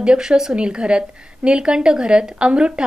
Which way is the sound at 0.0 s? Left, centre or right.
Centre.